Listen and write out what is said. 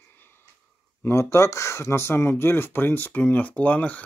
Ну а так, на самом деле, в принципе, у меня в планах.